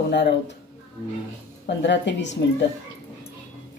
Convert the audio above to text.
ठेवणार आहोत 15 ते 20 मिनटं.